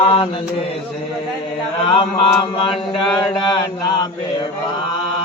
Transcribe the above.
લેશે રામા મંડળના બે.